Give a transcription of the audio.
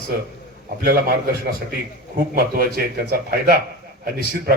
आपल्याला मार्गदर्शनासाठी खूप महत्वाचे आहे. त्याचा फायदा हा निश्चित.